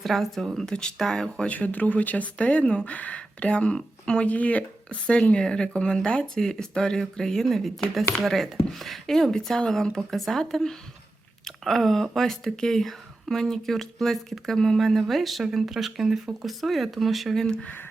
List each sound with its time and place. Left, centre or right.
0.0 s speech: centre
1.5 s speech: left
4.3 s speech: left
5.4 s speech: centre
17.4 s speech: centre